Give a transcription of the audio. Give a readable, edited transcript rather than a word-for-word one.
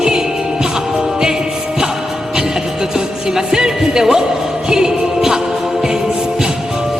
힙합 댄스 팝 발라드도 좋지만 슬픈데 워 힙합 댄스 팝.